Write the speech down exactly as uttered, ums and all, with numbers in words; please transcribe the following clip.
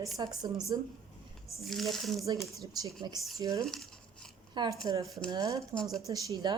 Saksımızın sizin yakınınıza getirip çekmek istiyorum. Her tarafını ponza taşıyla.